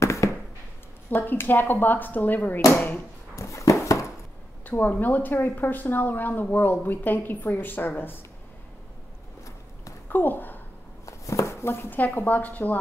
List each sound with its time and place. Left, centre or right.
0.0 s a sound: left
1.1 s a woman's voice: left
3.3 s dog: left
4.6 s a woman's voice: left
10.0 s a woman's voice: left
11.1 s chopping: left
12.0 s a woman's voice: left